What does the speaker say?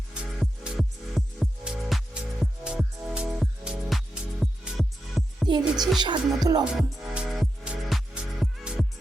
দিয়ে দিচ্ছি স্বাদ মতো লবণ।